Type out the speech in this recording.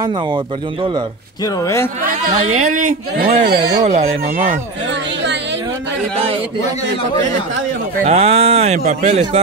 O perdió $1. Quiero ver. Nayeli. $9 nomás. Ah, en papel está.